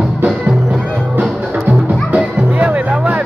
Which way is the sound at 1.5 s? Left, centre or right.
Right.